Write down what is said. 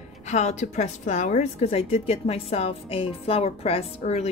How to press flowers, because I did get myself a flower press earlier.